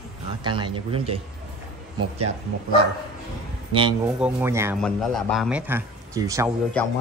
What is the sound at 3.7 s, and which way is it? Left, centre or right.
Speech, centre.